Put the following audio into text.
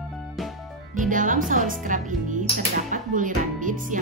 Di dalam shower scrub ini terdapat buliran beads yang